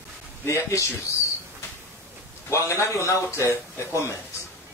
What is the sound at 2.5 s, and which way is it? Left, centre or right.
A man's voice, left.